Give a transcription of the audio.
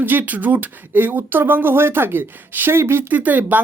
Transit root এই উত্তরবঙ্গ হয়ে থাকে। সেই ভিত্তিতে।